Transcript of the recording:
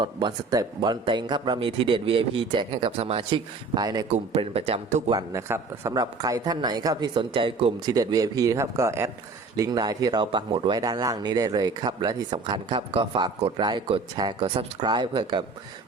ดบอลสเต็ปบอลเต็งครับเรามีทีเด็ด VIP แจกให้กับสมาชิกภายในกลุ่มเป็นประจำทุกวันนะครับสำหรับใครท่านไหนครับที่สนใจกลุ่มทีเด็ด VIP ครับก็แอดลิงก์ไลน์ที่เราปักหมุดไว้ด้านล่างนี้ได้เลยครับ และที่สำคัญครับก็ฝากกดไลค์กดแชร์กด Subscribe เพื่อกับ